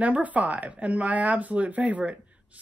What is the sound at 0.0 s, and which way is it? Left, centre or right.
Speech, right.